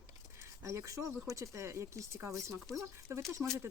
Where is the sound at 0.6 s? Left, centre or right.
Right.